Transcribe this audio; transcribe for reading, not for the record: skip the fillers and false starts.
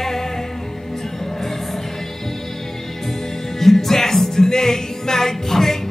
Your destiny may keep.